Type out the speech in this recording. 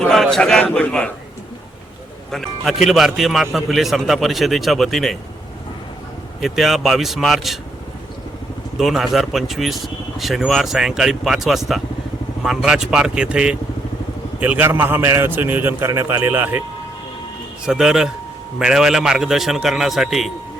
छगन भुजबळ. अखिल भारतीय महात्मा फुले समता परिषदेच्या वतीने येत्या 22 मार्च 2025 शनिवार सायंकाळी 5 वाजता मानराज पार्क येथे एल्गार महामेळाव्याचं नियोजन करण्यात आलेलं आहे. सदर मेळाव्याला मार्गदर्शन करण्यासाठी.